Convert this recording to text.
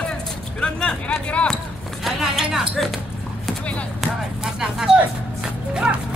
Tira na! Tira, tira! Yan na, yan na. Taas lang, taas lang.